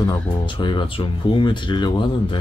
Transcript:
하고 저희가 좀 도움을 드리려고 하는데.